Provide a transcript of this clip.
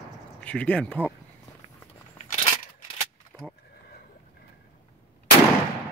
Shoot again, pump. Pump.